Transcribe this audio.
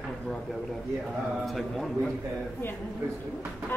Point where I'd be able to take one. We have Yeah.